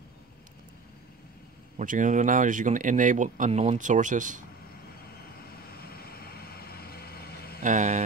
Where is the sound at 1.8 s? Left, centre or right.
Right.